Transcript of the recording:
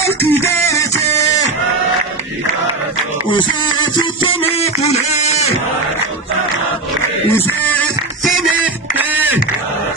الإدارة، وزارة التماطل، وزارة التماطل.